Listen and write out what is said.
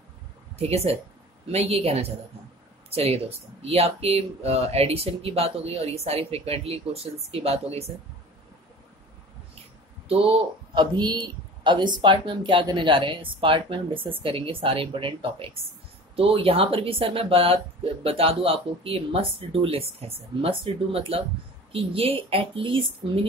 ठीक है सर, मैं ये कहना चाहता था। चलिए दोस्तों, ये आपके एडिशन की बात हो गई और ये सारी फ्रिक्वेंटली क्वेश्चंस की बात हो गई सर। तो अभी अब इस पार्ट में हम क्या करने जा रहे हैं, इस पार्ट में हम डिस्कस करेंगे सारे इंपॉर्टेंट टॉपिक्स। तो यहाँ पर भी सर मैं बात बता दूं आपको कि ये must do list है sir. Must do मतलब कि ये एटलीस्ट।